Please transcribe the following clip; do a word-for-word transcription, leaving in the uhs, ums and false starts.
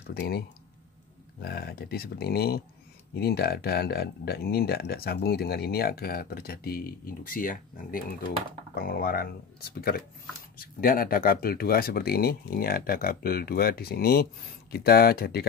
Seperti ini. Nah, jadi seperti ini. Ini tidak ada, tidak ada, ini tidak, tidak sambung dengan ini, agak terjadi induksi ya nanti untuk pengeluaran speaker. Kemudian ada kabel dua seperti ini. Ini ada kabel dua di sini. Kita jadikan.